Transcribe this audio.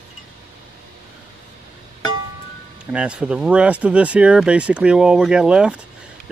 And as for the rest of this here, basically all we got left